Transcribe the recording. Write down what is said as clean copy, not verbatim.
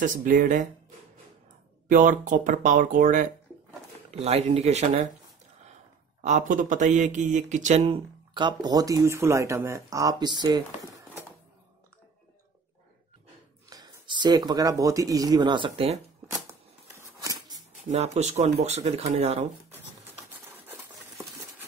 Blade है, pure copper power cord है, light indication है। आपको तो पता ही है कि ये किचन का बहुत ही यूजफुल आइटम है। आप इससे सेक वगैरह बहुत ही इजीली बना सकते हैं। मैं आपको इसको अनबॉक्स करके दिखाने जा रहा हूँ।